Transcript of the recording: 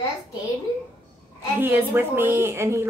He is with me and he